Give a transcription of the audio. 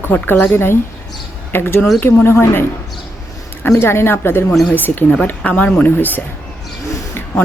খটকা লাগে নাই? একজনেরও কি মনে হয় নাই? আমি জানি না আপনাদের মনে হয়েছে কিনা, বাট আমার মনে হয়েছে।